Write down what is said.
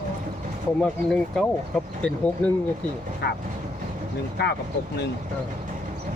ผมมัก19ครับเป็น61จังซี่ ครับ19กับ61 เออ